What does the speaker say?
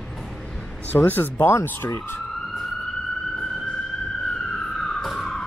So this is Bond Street.